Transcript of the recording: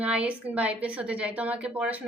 IAS কিংবা IPS হতে চাই, তো আমাকে পড়াশোনা।